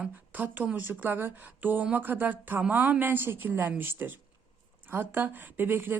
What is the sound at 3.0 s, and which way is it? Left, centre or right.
Speech, right.